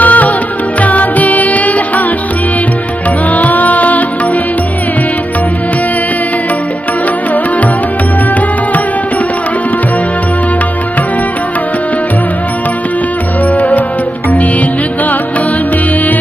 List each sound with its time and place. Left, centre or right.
0.0 s music: left
3.3 s music: left
13.6 s music: left